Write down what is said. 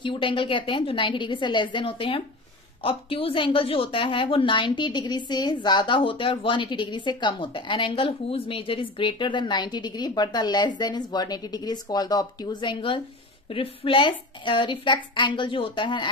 Acute angle कहते हैं, जो 90 डिग्री से लेस देन होते हैं। ऑब्ट्यूज एंगल जो होता है वो 90 डिग्री से ज्यादा होता है और 180 डिग्री से कम होता है। An angle whose measure is greater than 90 degree but the less than is 180 degree is called the obtuse angle. Reflex angle जो होता है,